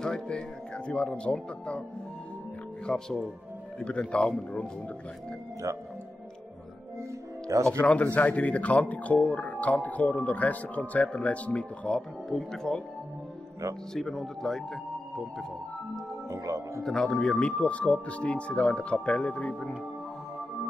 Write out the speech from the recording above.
Heute, sie waren am Sonntag da. Ich habe so über den Daumen rund 100 Leute. Ja. Ja, auf der anderen Seite wieder Kantikor und Orchesterkonzert am letzten Mittwochabend, Pumpe voll. Ja. 700 Leute, Pumpe voll. Unglaublich. Und dann haben wir Mittwochsgottesdienste da in der Kapelle drüben.